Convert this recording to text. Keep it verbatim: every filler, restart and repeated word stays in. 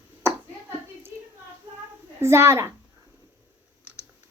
Света, ти фільм знайшла вже? Зара.